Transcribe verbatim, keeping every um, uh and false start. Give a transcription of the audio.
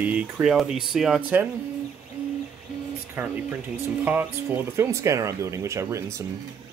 The Creality C R ten is currently printing some parts for the film scanner I'm building, which I've written some